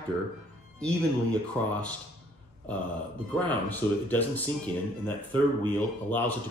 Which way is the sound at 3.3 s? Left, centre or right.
Centre.